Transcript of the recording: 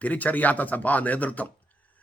തിരിച്ചറിയാത്ത സഭാ നേതൃത്വം.